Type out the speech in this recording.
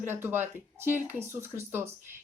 Врятувати тільки Ісус Христос.